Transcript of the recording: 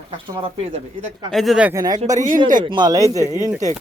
কাস্টমাররা পেয়ে যাবে। এই যে দেখেন, একবার ইনটেক মাল, এই যে ইনটেক।